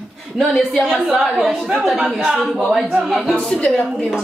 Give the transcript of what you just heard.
None se amasaha 2 ashize utari mu ishuri uba wagiye? Si ibyo birakureba.